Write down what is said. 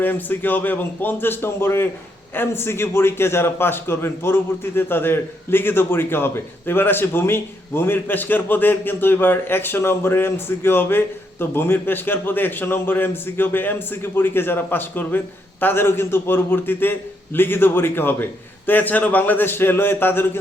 MCQ হবে এবং 50 নম্বরের এমসিকিউ পরীক্ষা যারা পাশ করবেন পরবর্তীতে তাদের লিখিত পরীক্ষা হবে। তো এবার আসে ভূমির পেশকার পদের কিন্তু এবার 100 নম্বরের এমসিকিউ হবে। তো ভূমির পেশকার পদে 100 নম্বরের এমসিকিউ হবে। এমসিকিউ পরীক্ষা যারা পাশ করবেন তাদেরও কিন্তু পরবর্তীতে লিখিত পরীক্ষা হবে। তো এছাড়াও বাংলাদেশ রেলওয়ে তাদেরও কিন্তু।